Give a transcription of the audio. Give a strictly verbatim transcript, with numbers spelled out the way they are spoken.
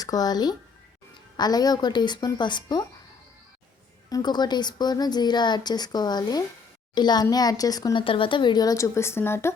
చేసుకోవాలి. అలాగే ఒక టీ స్పూన్ పసుపు, ఇంకొక టీ స్పూన్ జీరా యాడ్ చేసుకోవాలి. ఇలా అన్నీ యాడ్ చేసుకున్న తర్వాత వీడియోలో చూపిస్తున్నట్టు.